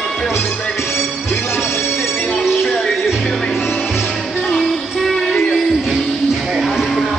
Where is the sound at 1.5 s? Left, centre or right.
Left.